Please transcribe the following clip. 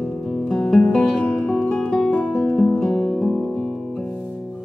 (no speech)